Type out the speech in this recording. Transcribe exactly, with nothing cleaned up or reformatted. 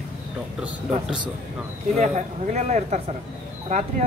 Doctors doctors ಇಲ್ಲಿ ಹಗಲೆಲ್ಲ ಇರ್ತಾರೆ ಸರ್, ರಾತ್ರಿ.